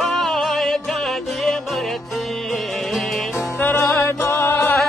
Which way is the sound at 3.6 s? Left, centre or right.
Left.